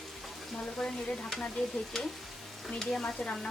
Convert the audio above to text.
ভালো করে নেড়ে ঢাকনা দিয়ে ঢেকে মিডিয়াম আঁচে রান্না।